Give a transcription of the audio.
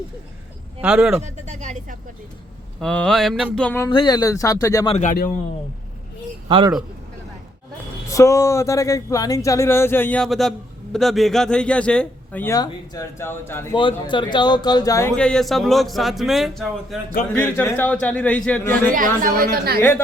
સારું હેડો. ગાડી સાફ કરી દીધી. હા, એમને એમ તું હમણાં થઈ જાય એટલે સાફ થઈ જાય મારી ગાડીઓ. સારું હેડો. સો અત્યારે કંઈક પ્લાનિંગ ચાલી રહ્યો છે અહીંયા. બધા બધા ભેગા થઈ ગયા છે અહીંયા. ચર્ચાઓ ચાલી. बहुत ચર્ચાઓ, કલ જાએંગે ये सब लोग साथ में. ગંભીર ચર્ચાઓ ચાલી રહી છે અત્યારે. એ.